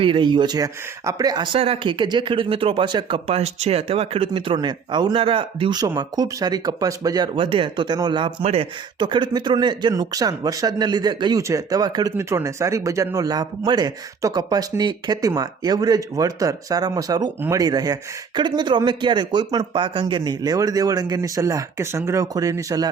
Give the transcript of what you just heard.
રહ્યો છે. આપણે આશા રાખીએ કે જે ખેડૂત મિત્રો પાસે કપાસ છે તેવા ખેડૂત મિત્રોને આવનારા દિવસોમાં ખૂબ સારી કપાસ બજાર વધે તો તેનો લાભ મળે, તો ખેડૂત મિત્રોને જે નુકસાન વરસાદને લીધે ગયું છે તેવા ખેડૂત મિત્રોને સારી બજારનો લાભ મળે તો કપાસની ખેતીમાં એવરેજ વળતર સારામાં સારું મળી રહે. ખેડૂત મિત્રો, અમે ક્યારે કોઈ પણ પાક અંગેની લેવડ દેવડ અંગેની સલાહ કે સંગ્રહખોરીની સલાહ.